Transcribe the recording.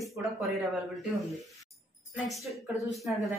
కూడా courier availability ఉంది. Next ఇక్కడ చూస్తున్నారు కదా.